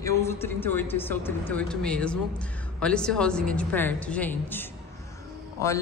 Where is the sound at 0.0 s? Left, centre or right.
Centre.